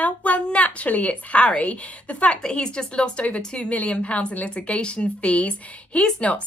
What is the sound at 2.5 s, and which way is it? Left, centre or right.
A woman's voice, left.